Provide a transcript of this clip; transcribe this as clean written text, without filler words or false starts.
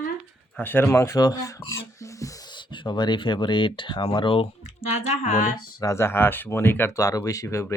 হাঁসের মাংস সবারই ফেভারিট, আমারও। রাজা হাঁস। রাজা হাঁস, মনিকার তো আরো বেশি ফেভারিট।